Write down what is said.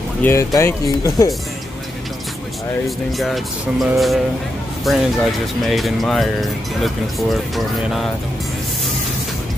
Yeah, thank you. I even got some friends I just made in Meijer looking for it for me, and I